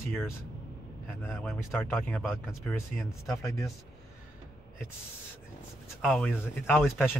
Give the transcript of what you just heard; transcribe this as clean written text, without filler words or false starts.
Years. And when we start talking about conspiracy and stuff like this, it's always passionate.